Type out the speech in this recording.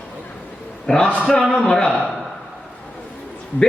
ರಾಷ್ಟ್ರ ಅನ್ನೋ ಮರ.